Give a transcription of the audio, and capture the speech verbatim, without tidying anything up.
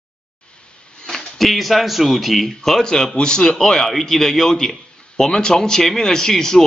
第三十五题，何者不是 O L E D 的优点？我们从前面的叙述。